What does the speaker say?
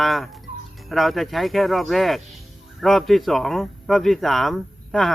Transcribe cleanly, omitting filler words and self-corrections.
เราจะใช้แค่รอบแรก รอบที่สองรอบที่สามถ้า